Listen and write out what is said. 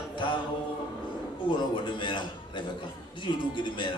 Taho. Ũguo noguo ndĩmera Rebecca, ndirĩ ũndũ ũngĩ ndĩmera.